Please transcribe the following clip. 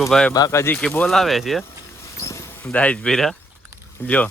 ભાઈ બાકાજી કે બોલાવે છે દાજ ભીરા. જો.